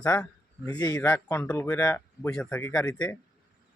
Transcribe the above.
নিজেই রাগ কন্ট্রোল করে বসে থাকি গাড়িতে।